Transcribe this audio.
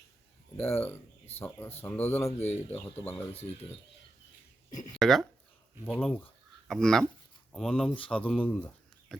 এটা সন্দেহজনক যে এটা হয়তো বাংলাদেশে হইতে পারে। জায়গা? বললাম। আপনার নাম? আমার নাম সাধন মজুমদার।